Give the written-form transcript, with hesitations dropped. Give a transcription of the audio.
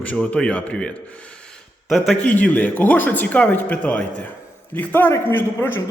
То я, привіт. Та такі діли. Кого що цікавить, питайте. Ліхтарик, між прочим,